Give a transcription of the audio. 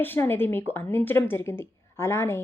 అనేది మీకు అందించడం జరిగింది. అలానే.